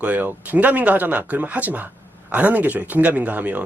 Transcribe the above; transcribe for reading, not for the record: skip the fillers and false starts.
거예요. 긴가민가 하잖아. 그러면 하지 마. 안 하는 게 좋아요. 긴가민가 하면.